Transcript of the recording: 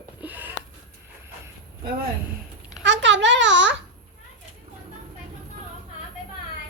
บ๊ายบาย เอากลับแล้วเหรอ บ๊ายบาย.